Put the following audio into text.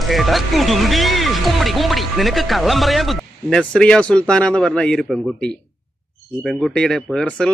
നിനക്ക് കള്ളം പറയാൻ. നസ്രിയ സുൽത്താന എന്ന് പറഞ്ഞ ഈ ഒരു പെൺകുട്ടി, ഈ പെൺകുട്ടിയുടെ പേഴ്സണൽ